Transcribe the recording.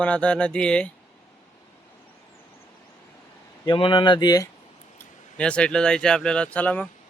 पण आता नदी आहे, यमुना नदी आहे. या साईडला जायचं आहे आपल्याला. चला मग.